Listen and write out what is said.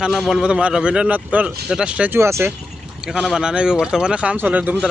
এখানে বনবো তোমার রবীন্দ্রনাথর যেটা স্ট্যাচু আছে, এখানে বানানো। বর্তমানে কাম চলে।